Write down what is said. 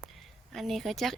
อันนี้ก็จัก